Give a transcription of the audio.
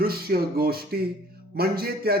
दृश्य गोष्टी म्हणजे त्या.